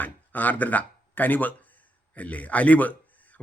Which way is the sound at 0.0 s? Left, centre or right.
Left.